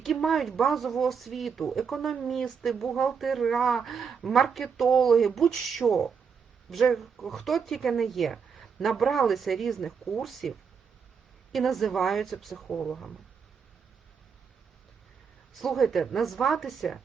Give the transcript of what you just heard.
Які мають базову освіту, економісти, бухгалтера, маркетологи, будь-що, вже хто тільки не є, набралися різних курсів і називаються психологами. Слухайте, назватися.